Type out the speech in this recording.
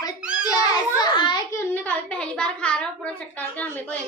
बच्चे ऐसे आए कि उनने कहा पहली बार खा रहा हूँ, पूरा चटका के हमें को।